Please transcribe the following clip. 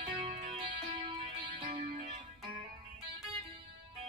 (no speech)